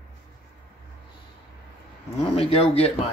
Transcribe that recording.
Let me go get my